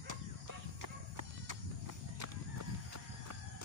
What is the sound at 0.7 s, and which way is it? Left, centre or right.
Horse, right.